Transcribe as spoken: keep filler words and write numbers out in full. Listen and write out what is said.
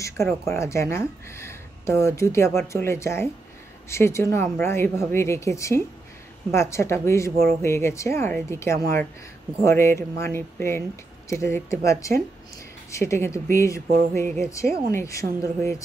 পরিষ্কারও করা যায় না, তো যদি আবার চলে যায় সেজন্য আমরা এভাবেই রেখেছি। বাচ্চাটা বেশ বড় হয়ে গেছে। আর এদিকে আমার ঘরের মানি প্ল্যান্ট যেটা দেখতে পাচ্ছেন সেটা কিন্তু বেশ বড় হয়ে গেছে, অনেক সুন্দর হয়েছে।